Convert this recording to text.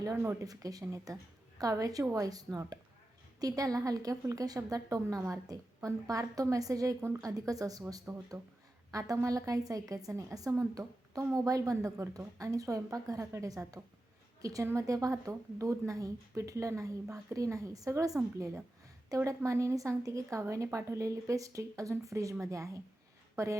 Notification येतं, काव्याची voice note. ती त्याला हलक्या फुलक्या शब्दात टोमणा मारते. पण पार्थ तो मेसेज ऐकून अधिकच अस्वस्थ होतो. आता मला काहीच ऐकायचं नाही असं म्हणतो. तो मोबाईल बंद करतो आणि स्वयंपाकघराकडे जातो. किचनमध्ये पाहतो, दूध नाही, पिठलं नाही, भाकरी नाही, सगळं संपलेलं. तेवढ्यात मानिनी सांगते की काव्याने पाठवलेली पेस्ट्री अजून फ्रीजमध्ये आहे. पर्याय.